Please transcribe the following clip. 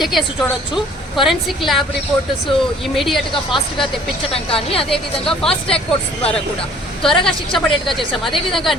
Case చూడొచ్చు. Forensic lab reports ఇమీడియట్గా ఫాస్ట్గా తెప్పించడం కానీ, అదేవిధంగా fast track courts ద్వారా కూడా త్వరగా శిక్ష పడేట్టుగా చేశాం. అదేవిధంగా.